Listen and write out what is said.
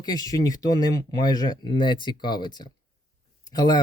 Поки що ніхто ним майже не цікавиться. Але